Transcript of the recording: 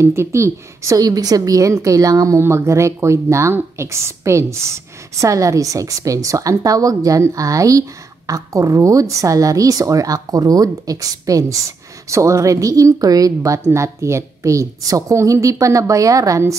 Entity. So, ibig sabihin, kailangan mo mag-record ng expense. Salaries expense. So, ang tawag dyan ay accrued salaries or accrued expense. So, already incurred but not yet paid. So, kung hindi pa nabayaran,